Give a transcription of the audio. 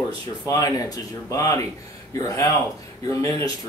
Your finances, your body, your health, your ministry.